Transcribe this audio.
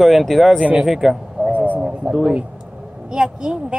Identidad significa. Sí, así significa DUI. Y aquí.